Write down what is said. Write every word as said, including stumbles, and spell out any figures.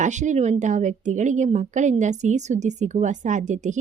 ರಾಶಿಯಲ್ಲಿರುವಂತಹ ವ್ಯಕ್ತಿಗಳಿಗೆ ಮಕ್ಕಳಿಂದ ಸಿಹಿ ಸುದ್ದಿ ಸಿಗುವ ಸಾಧ್ಯತೆ.